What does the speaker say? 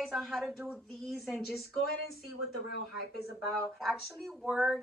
On how to do these and just go ahead and see what the real hype is about. It actually works.